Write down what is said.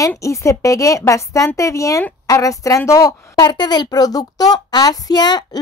Y se pegue bastante bien, arrastrando parte del producto hacia